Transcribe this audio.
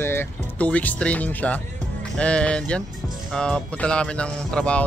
2 weeks training siya. And yan, punta lang kami ng trabaho.